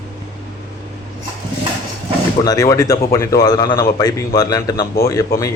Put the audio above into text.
இப்போ நிறைய வாட்டி தப்பு பண்ணிட்டோம், அதனால் நம்ம பைப்பிங் வரலன்ட்டு நம்ம எப்போவுமே.